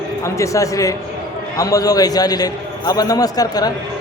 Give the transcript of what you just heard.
आमचे सासरे अंबाजोगाईचे आलेले आहेत. आबा, नमस्कार करा.